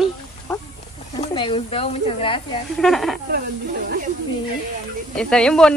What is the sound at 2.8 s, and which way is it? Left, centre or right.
Speech, centre.